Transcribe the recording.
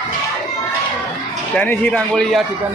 त्याने ही रांगोळी या ठिकाणी.